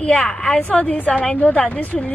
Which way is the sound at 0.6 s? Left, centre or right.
Left.